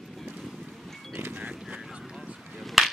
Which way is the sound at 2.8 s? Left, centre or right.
Centre.